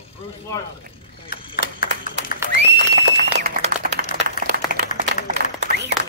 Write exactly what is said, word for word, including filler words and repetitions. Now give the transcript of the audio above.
Bruce Larson.